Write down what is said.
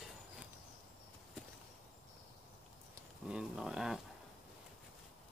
And like that.